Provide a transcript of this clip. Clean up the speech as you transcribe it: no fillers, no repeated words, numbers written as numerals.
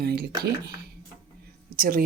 അതിലേക്ക് ചെറിയ.